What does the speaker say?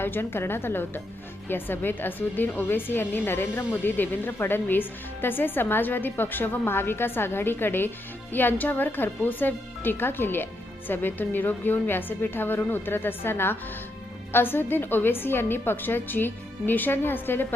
आयोजन करण्यात आलं होतं. या सभेत असदुद्दीन ओवेसी यांनी नरेंद्र मोदी, देवेंद्र फडणवीस तसेच समाजवादी पक्ष व महाविकास आघाडीकडे यांच्यावर खरपूस टीका केली आहे. सभेतून निरोप घेऊन व्यासपीठावरून उतरत असताना असदुद्दीन ओवेसी यांनी पक्षाची निशाणी असलेले.